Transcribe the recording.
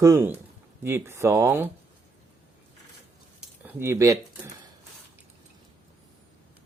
ครึ่ง 22 21